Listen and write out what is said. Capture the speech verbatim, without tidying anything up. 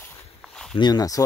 Ni una sola.